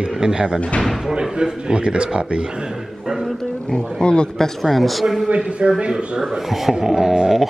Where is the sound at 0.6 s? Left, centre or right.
Left.